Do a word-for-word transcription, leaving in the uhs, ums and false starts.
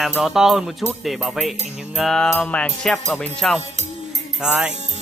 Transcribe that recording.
Làm nó to hơn một chút để bảo vệ những uh, màng chép ở bên trong. Đấy.